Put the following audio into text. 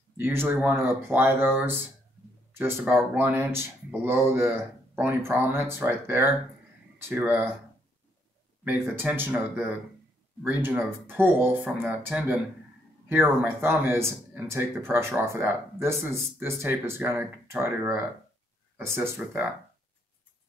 You usually want to apply those just about 1 inch below the bony prominence right there to make the tension of the region of pull from that tendon here where my thumb is and take the pressure off of that. This tape is going to try to assist with that.